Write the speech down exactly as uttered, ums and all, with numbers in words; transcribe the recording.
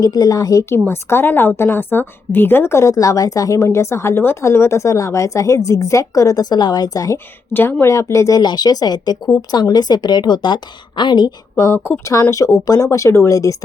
सांगितलेलं आहे की मस्कारा लावताना असं विगल करत लावायचं आहे, म्हणजे असं हलवत हलवत असं लावायचं आहे, झिगझॅग करत असं लावायचं आहे, ज्यामुळे आपले जे लॅशेस आहेत ते खूप चांगले सेपरेट होतात आणि खूप छान असे ओपन अप असे डोळे दिसतात.